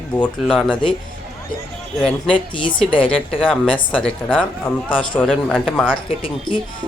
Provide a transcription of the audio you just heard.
బోట్లో అన్నది వెంటనే తీసి డైరెక్ట్గా అమ్మేస్తారు ఇక్కడ. అంత స్టోరేజ్ అంటే మార్కెటింగ్కి.